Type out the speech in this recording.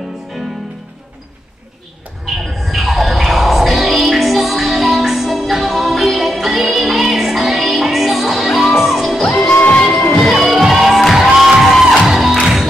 Stariks saada, ma tahan üle kõige, stariks saada, see tundub ainuõige.